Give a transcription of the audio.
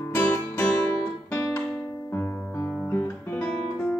(no speech)